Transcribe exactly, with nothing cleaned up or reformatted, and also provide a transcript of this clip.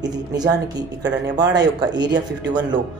ఇది నిజానికి ఇక్కడ నెవాడా యొక్క ఏరియా ఫిఫ్టీ వన్లో.